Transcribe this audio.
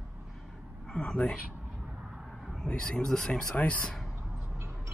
Oh, they seems the same size.